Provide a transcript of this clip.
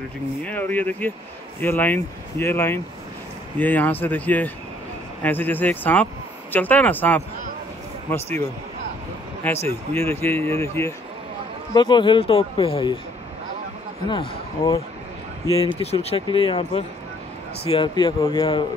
नहीं है। और ये देखिए, ये लाइन, ये लाइन, ये यहाँ से देखिए ऐसे जैसे एक सांप चलता है ना, सांप मस्ती पर, ऐसे ही। ये देखिए, ये देखिए, बिल्कुल हिल टॉप पे है ये, है ना। और ये इनकी सुरक्षा के लिए यहाँ पर CRPF हो गया।